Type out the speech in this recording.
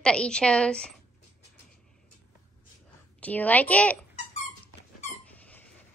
That you chose. Do you like it?